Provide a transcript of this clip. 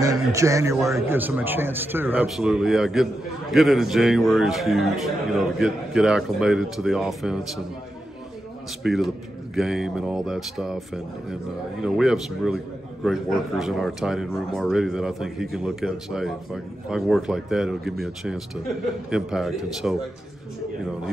In January gives him a chance too, right? Absolutely, yeah. Get in January is huge, you know, to get acclimated to the offense and the speed of the game and all that stuff. And you know, we have some really great workers in our tight end room already that I think he can look at and say, if I can work like that, it'll give me a chance to impact. And so, you know,